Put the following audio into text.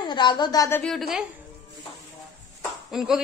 राघव दादा भी उठ गए, उनको।